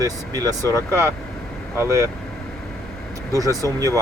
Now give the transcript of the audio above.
Десь біля 40, але дуже сумніваюся.